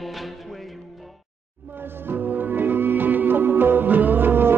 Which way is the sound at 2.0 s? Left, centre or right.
Right.